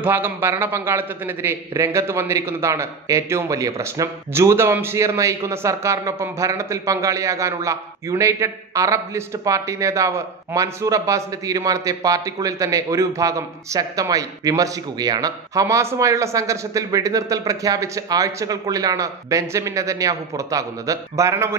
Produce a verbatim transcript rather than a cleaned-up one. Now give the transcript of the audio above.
വിഭാഗം ഭരണ പങ്കാളിത്തത്തിനെതിരെ രംഗത്ത് വന്നിരിക്കുന്നതാണ് ഏറ്റവും വലിയ പ്രശ്നം. ജൂതവംശീയർ നയിക്കുന്ന സർക്കാരിനൊപ്പം ഭരണത്തിൽ പങ്കാളിയാകാനുള്ള United Arab list party നേതാവ് മൻസൂർ അബ്ബാസിന്റെ തീരുമാനത്തെ പാർട്ടിക്കുള്ളിൽ തന്നെ ഒരു വിഭാഗം ശക്തമായി വിമർശിക്കുകയാണ്. ഹമാസുമായുള്ള സംഘർഷത്തിൽ വെടിനിർത്തൽ പ്രഖ്യാപിച്ച് ആഴ്ചകൾക്കുള്ളിലാണ് ബെഞ്ചമിൻ നെതന്യാഹു പുറത്താകുന്നത്. ഭരണ.